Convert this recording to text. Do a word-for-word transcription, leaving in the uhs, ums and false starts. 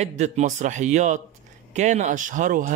عدة مسرحيات كان أشهرها.